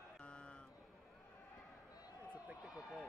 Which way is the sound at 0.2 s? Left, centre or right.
Centre.